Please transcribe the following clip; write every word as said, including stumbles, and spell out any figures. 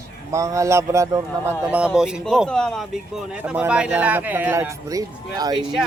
Mga Labrador naman to mga bossing Ito, big bone ko. To, ha, mga big bone. Ito Sa mga naghahanap babae lalaki. Ayan, ng large breed. Square face siya.